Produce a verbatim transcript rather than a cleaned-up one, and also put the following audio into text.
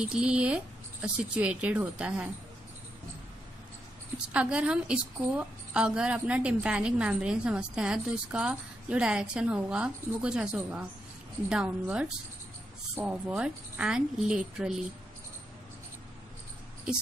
ये सिचुएटेड होता है। अगर हम इसको अगर अपना टिम्पैनिक मेम्ब्रेन समझते हैं तो इसका जो डायरेक्शन होगा वो कुछ ऐसा होगा, downwards, forward and laterally.